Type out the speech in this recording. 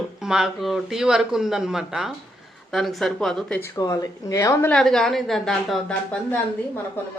మాకు టీ వరకు ఉందన్నమాట, దానికి సరిపోదు, తెచ్చుకోవాలి. ఇంకేముందిలే అది కానీ దాంతో దాని పని దానిది, మన పని.